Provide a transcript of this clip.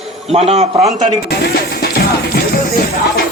మన ప్రాంతానికి.